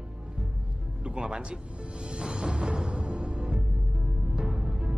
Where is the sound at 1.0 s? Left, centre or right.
Right.